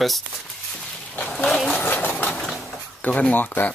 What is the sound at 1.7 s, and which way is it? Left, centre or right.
Vehicle, left.